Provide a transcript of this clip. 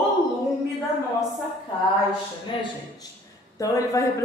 Volume da nossa caixa, né, gente? Então, ele vai representar.